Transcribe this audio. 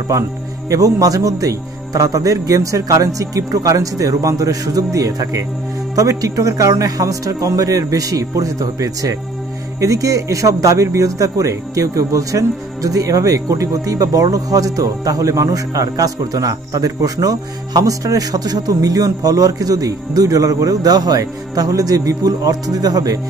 পান এবং মাঝে মধ্যেই তারা তাদের গেমসের কারেন্সি ক্রিপ্টো কারেন্সিতে রূপান্তরের সুযোগ দিয়ে থাকে। তবে টিকটকের কারণে হামস্টার কমব্যাটের বেশি পরিচিত পেয়েছে। এদিকে এসব দাবির বিরোধিতা করে কেউ কেউ বলছেন, যদি এভাবে কোটিপতি বা বড়লোক হওয়া যেত তাহলে মানুষ আর কাজ করত না। তাদের প্রশ্ন, হামস্টারের শত শত মিলিয়ন ফলোয়ারকে যদি $2 করেও দেওয়া হয় তাহলে যে বিপুল অর্থ দিতে হবে।